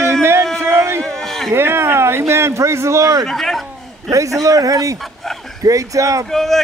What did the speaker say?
Amen, Shirley. Yeah, amen. Praise the Lord. Praise the Lord, honey. Great job.